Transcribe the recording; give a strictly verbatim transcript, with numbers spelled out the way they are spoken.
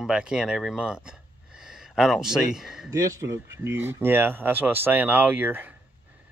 Back in every month. I don't see. This, this looks new. Yeah, that's what I was saying. All your.